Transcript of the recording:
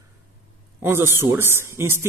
On the source,